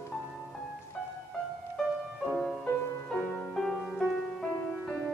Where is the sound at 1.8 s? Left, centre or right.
Centre.